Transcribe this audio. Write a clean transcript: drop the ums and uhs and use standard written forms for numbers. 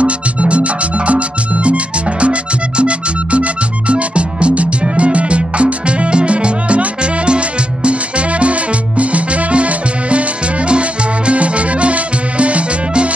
(no speech)